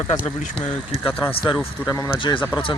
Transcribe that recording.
Zrobiliśmy kilka transferów, które mam nadzieję zaprocentują.